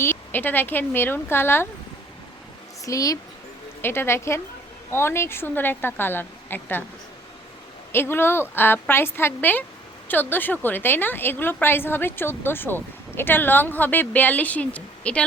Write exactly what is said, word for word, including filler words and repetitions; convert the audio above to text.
এটা দেখেন maroon colour sleeve, এটা দেখেন অনেক সুন্দর একটা কালার একটা। এগুলো প্রাইস থাকবে চোদ্দোশো করে, তাই না? এগুলো প্রাইস হবে চোদ্দোশো। এটা লং হবে বিয়াল্লিশ ইঞ্চ। এটা।